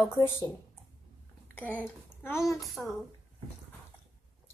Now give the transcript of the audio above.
Christian. Okay, I want some.